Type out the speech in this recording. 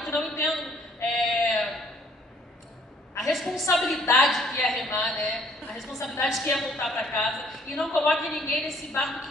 Que não entendam a responsabilidade que é remar, né? A responsabilidade que é voltar para casa, e não coloque ninguém nesse barco.